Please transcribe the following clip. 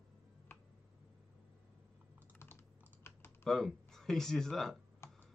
Boom. Easy as that.